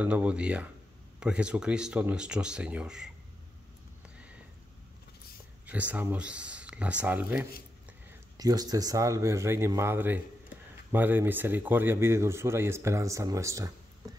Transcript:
El nuevo día, por Jesucristo nuestro Señor. Rezamos la salve. Dios te salve, Reina y Madre, Madre de misericordia, vida y dulzura y esperanza nuestra.